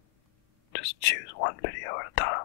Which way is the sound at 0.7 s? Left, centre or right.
Left.